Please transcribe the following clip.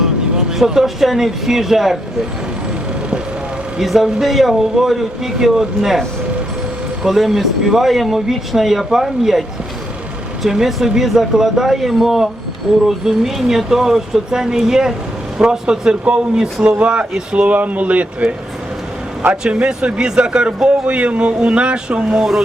Що то ще не всі жертви. І завжди я говорю тільки одне: коли ми співаємо «Вічна я пам'ять», чи ми собі закладаємо у розуміння того, що це не є просто церковні слова і слова молитви, а чи ми собі закарбовуємо у нашому